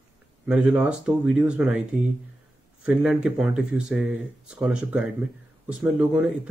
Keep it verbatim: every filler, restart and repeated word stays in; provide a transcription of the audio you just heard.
मैंने जो लास्ट दो वीडियोस बनाई थी फिनलैंड के point of view से स्कॉलरशिप गाइड में, उसमें लोगों ने इतना।